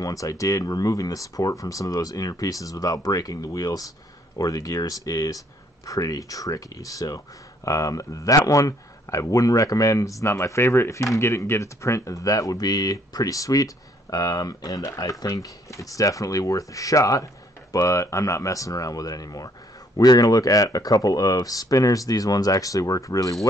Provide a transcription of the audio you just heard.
Once I did, removing the support from some of those inner pieces without breaking the wheels or the gears is pretty tricky. So that one I wouldn't recommend. It's not my favorite. If you can get it and get it to print, that would be pretty sweet. And I think it's definitely worth a shot, but I'm not messing around with it anymore. We are going to look at a couple of spinners. These ones actually worked really well.